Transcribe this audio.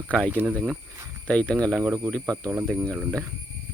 കായ്ക്കുന്ന തെങ്ങും തൈത്തെങ്ങെല്ലാം കൂടെ കൂടി 10ഓളം തെങ്ങുകളുണ്ട്.